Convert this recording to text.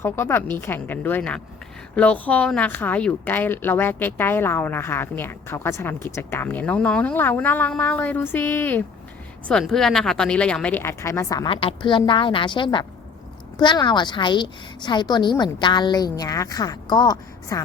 เขาก็แบบมีแข่งกันด้วยนะ local นะคะอยู่ใกล้ละแวกใกล้ ๆ เรานะคะเนี่ยเขาก็จะทำกิจกรรมเนี่ยน้องๆทั้งหลายน่ารักมากเลยดูสิ ส่วนเพื่อนนะคะ ตอนนี้เรายังไม่ได้ add ใครมาสามารถ add เพื่อนได้นะ เช่นแบบ เพื่อนเราอ่ะใช้ตัวนี้เหมือนกันอะไรอย่างเงี้ยค่ะ ก็สา